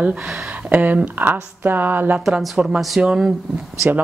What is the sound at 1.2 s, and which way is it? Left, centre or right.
A woman's voice, right.